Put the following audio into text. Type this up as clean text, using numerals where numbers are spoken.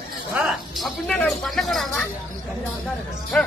அப்படின்னா நான் பண்ணக்கூடாதா?